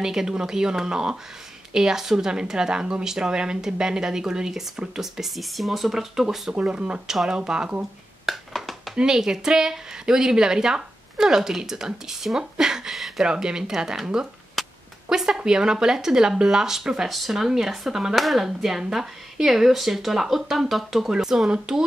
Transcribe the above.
Naked 1 che io non ho e assolutamente la tengo, mi ci trovo veramente bene, da dei colori che sfrutto spessissimo, soprattutto questo color nocciola opaco. Naked 3, devo dirvi la verità, non la utilizzo tantissimo, però ovviamente la tengo. Questa qui è una palette della Blush Professional, mi era stata mandata dall'azienda e io avevo scelto la 88 colori. Sono tutti